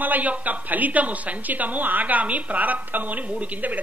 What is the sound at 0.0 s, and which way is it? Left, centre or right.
A woman's voice, right.